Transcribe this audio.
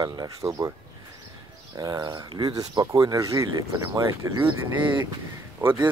Чтобы люди спокойно жили, понимаете? Люди не... Вот.